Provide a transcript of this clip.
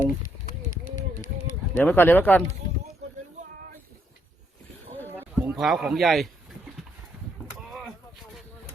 เดี๋ยวไว้ก่อนเดี๋ยวไว้ก่อน หมุงพร้าวของใหญ่